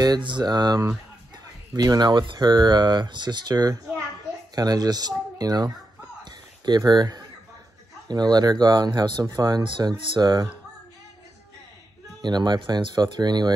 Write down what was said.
Kids, V went out with her sister, kind of just, you know, gave her, you know, let her go out and have some fun since, you know, my plans fell through anyway.